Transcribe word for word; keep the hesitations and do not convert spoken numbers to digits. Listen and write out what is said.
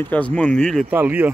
As manilhas tá ali, ó.